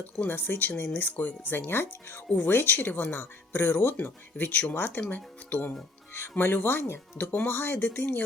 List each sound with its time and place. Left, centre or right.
0.3 s speech: left